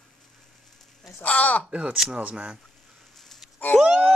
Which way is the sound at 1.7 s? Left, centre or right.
Right.